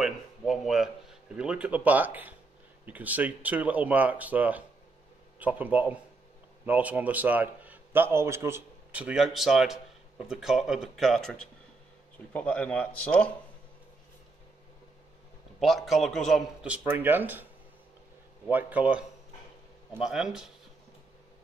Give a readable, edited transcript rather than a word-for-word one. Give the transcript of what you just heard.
In one way. If you look at the back, you can see two little marks there, top and bottom, and also on the side. That always goes to the outside of the cartridge. So you put that in like so. The black collar goes on the spring end, the white collar on that end.